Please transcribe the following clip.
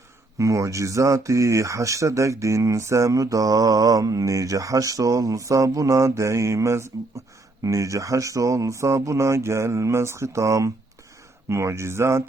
Mucizatı haşre dek dinse müdam, nice haşr olsa buna değmez, nice haşr olsa buna gelmez hitam. Mucizat.